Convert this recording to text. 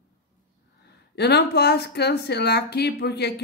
Eu não posso cancelar aqui porque aqui